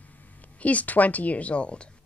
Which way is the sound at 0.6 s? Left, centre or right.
Left.